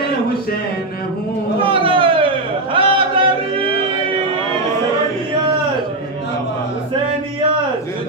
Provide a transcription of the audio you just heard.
हुसैन हूँ। हुसैनियत।